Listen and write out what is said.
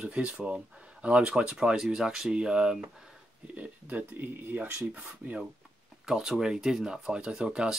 Of his form, and I was quite surprised he was actually that he actually, you know, got to where he did in that fight. I thought